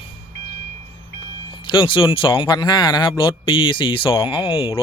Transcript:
เครื่องยนต์2,500นะครับ รถปี 42 เอ้า